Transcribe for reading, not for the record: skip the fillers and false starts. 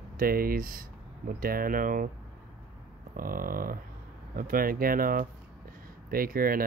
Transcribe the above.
Days, Modano, Afinogenov, Baker, and